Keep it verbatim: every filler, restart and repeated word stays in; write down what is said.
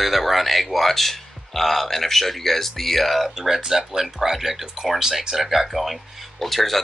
That we're on Egg Watch, uh, and I've showed you guys the, uh, the Red Zeppelin project of corn snakes that I've got going. Well, it turns out